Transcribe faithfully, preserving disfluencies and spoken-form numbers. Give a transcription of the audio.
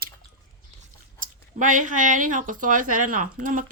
ใบแคนี่เขาก็ซอยใส่แล้วเนาะน้ำมา